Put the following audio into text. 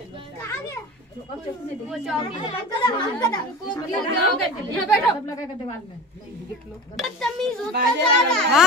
यहाँ बैठो। सब लगा के दीवार में। बदतमीज होता जा रहा है।